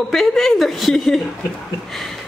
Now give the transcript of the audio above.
Tô perdendo aqui.